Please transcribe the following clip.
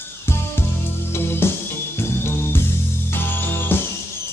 (no speech)